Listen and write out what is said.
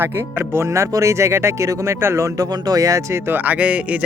থাকে। আর বন্যার পর এই জায়গাটা কিরকম একটা লন্টফন্ট হয়ে আছে। তো আগে এই।